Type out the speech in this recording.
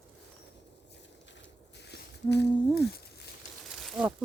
ออก